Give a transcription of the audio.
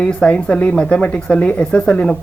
ಸೈನ್ಸಲ್ಲಿ, ಮ್ಯಾಥಮೆಟಿಕ್ಸಲ್ಲಿ, SS ಅಲ್ಲಿ.